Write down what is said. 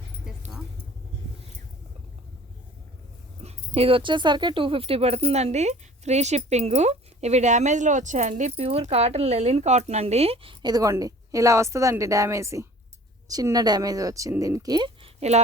ఇది వచ్చేసరికి 250 పడుతుందండి, ఫ్రీ షిప్పింగు. ఇవి డ్యామేజ్లో వచ్చాయండి. Pure cotton, linen cotton అండి. ఇదిగోండి, ఇలా వస్తుందండి డ్యామేజ్. చిన్న డ్యామేజ్ వచ్చింది దీనికి ఇలా.